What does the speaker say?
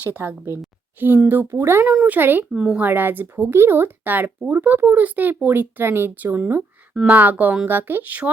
থাকবেন। হিন্দু পুরাণ অনুসারে মহারাজ ভগীরথ তার পূর্বপুরুষদের পরিত্রাণের জন্য মা গঙ্গাকে।